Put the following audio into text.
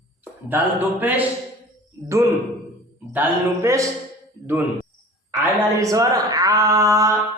দাল দো পেশ দুন, দাল নু পেশ দুন, আইন আলিফ জবর আ।